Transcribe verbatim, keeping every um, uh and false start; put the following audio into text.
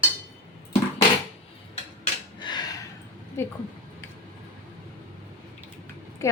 দেখুন।